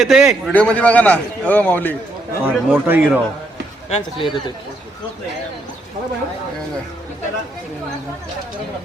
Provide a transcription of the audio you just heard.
Video मध्ये बघा ना. हो माऊली. मोठा हिरो. यांचं क्लिअर येतोय.